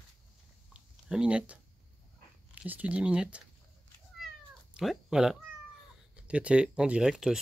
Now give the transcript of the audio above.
Hein, Minette? Qu'est-ce que tu dis, Minette? Ouais, voilà. Tu étais en direct.